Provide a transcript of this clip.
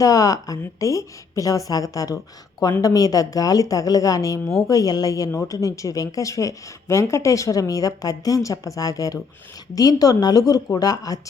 అంటే పిలవసాగుతారు. కొండ మీద గాలి తగలగానే మూగ ఎల్లయ్య నోటి నుంచి వెంకటేశ్వర మీద పద్యం చెప్పసాగారు. దీంతో నలుగురు కూడా.